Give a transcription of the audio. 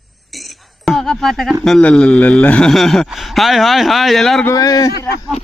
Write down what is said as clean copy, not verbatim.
ಅಲ್ಲಲ್ಲ, hi hi hi ಎಲ್ಲಾರ್ಗೂ.